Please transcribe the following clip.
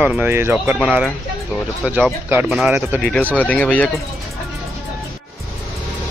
और मैं ये जॉब कार्ड बना रहे हैं, तो जब तक जॉब कार्ड बना रहे हैं तब तक डिटेल्स वगैरह देंगे भैया को।